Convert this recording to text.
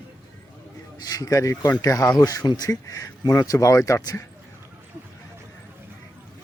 শিকারির কণ্ঠে হাহুস শুনছি, মনে হচ্ছে বাবাই তাড়ছে।